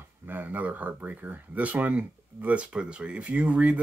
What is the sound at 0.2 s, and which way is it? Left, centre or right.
Speech, right.